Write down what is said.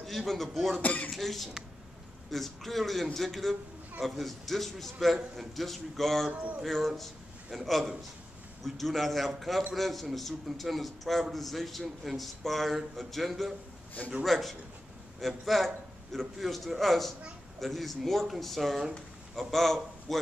Even the Board of Education is clearly indicative of his disrespect and disregard for parents and others. We do not have confidence in the superintendent's privatization-inspired agenda and direction. In fact, it appears to us that he's more concerned about what